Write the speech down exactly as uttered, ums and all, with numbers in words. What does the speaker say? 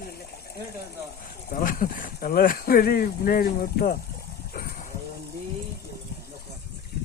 நல்லா ரெடி பின்னாடி மொத்தம்.